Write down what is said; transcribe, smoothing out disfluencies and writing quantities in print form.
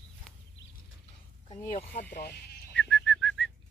Kan jy jou gat draai?